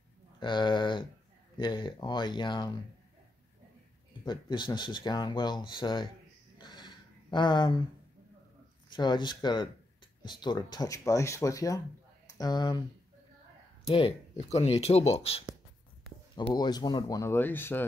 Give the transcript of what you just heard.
Yeah, but business is going well, so I just got to just thought I'd touch base with you. Yeah, we've got a new toolbox. I've always wanted one of these, so.